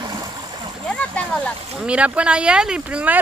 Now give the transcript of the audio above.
Yo no tengo la culpa. Mira pues Nayeli, primero.